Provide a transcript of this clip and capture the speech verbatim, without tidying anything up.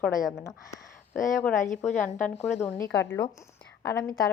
করা যাবে না। তো যাই হোক, রাজীবও চান টান করে দণ্ডি কাটলো, আর আমি তার।